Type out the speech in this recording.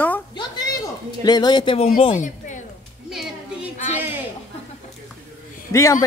Yo te digo. Le doy este bombón. Metiche. Díganme.